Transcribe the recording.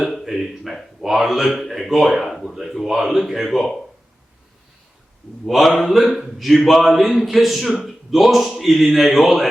Eritmek. Varlık, ego yani buradaki varlık ego. Varlık cibalin kesüp dost iline yol.